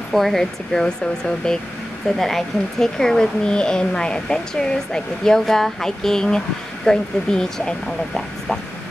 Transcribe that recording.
For her to grow so, so big so that I can take her with me in my adventures, like with yoga, hiking, going to the beach, and all of that stuff.